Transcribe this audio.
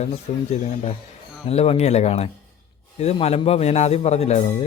Zoom ചെയ്ത് കണ്ട നല്ല ഭംഗിയല്ലേ കാണാൻ. ഇത് മലമ്പാമ്പ്, ഞാൻ ആദ്യം പറഞ്ഞില്ലായിരുന്നു. ഇത്.